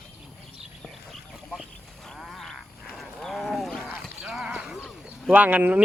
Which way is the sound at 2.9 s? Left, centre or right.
Centre.